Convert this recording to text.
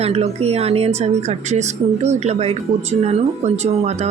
దాంట్లోకి ఆనియన్స్ అవి కట్ చేసుకుంటూ ఇట్లా బయట కూర్చున్నాను. కొంచెం వాతావరణం.